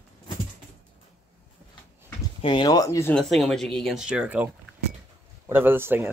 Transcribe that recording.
Here, you know what? I'm using the thingamajiggy against Jericho. Whatever this thing is.